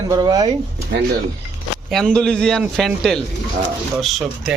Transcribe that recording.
বড় ভাই? Handle. Andalusian fantail. হ্যাঁ। দর্শক।